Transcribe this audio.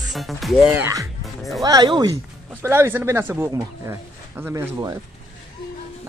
Yeah! Saway, uy! Mas palawis, ano ba yung nasa buhok mo? Yeah. Nasaan ba yung nasa buhok mo?